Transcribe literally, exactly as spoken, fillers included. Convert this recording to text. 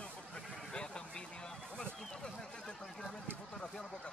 Voy a hacer un vídeo. Hombre, tú puedes meterte tranquilamente y fotografiar la boca.